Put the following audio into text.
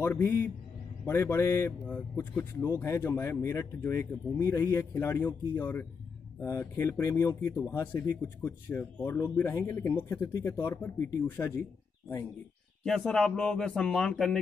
और भी बड़े बड़े कुछ कुछ लोग हैं जो मेरठ जो एक भूमि रही है खिलाड़ियों की और खेल प्रेमियों की, तो वहाँ से भी कुछ कुछ और लोग भी रहेंगे, लेकिन मुख्य अतिथि के तौर पर पीटी उषा जी आएंगी। क्या सर आप लोग सम्मान करने